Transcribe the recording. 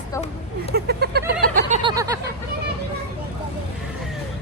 To.